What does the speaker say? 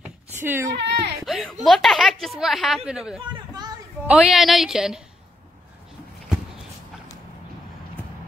2. What the heck just what happened over there? Oh yeah, I know you can.